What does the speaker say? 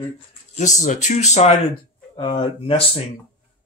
This is a two-sided nesting.